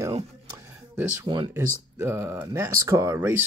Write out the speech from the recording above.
This one is NASCAR race.